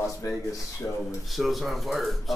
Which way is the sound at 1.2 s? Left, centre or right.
Centre.